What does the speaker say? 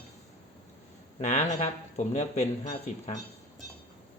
น้ำนะครับ ผมเลือกเป็น 50 ครับ